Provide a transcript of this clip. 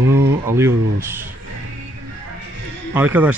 Bunu alıyoruz. Arkadaşlar.